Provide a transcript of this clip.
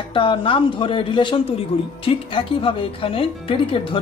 একটা নাম ধরে রিলেশন তৈরি করি, ঠিক একইভাবে এখানে প্রেডিকেট ধরে।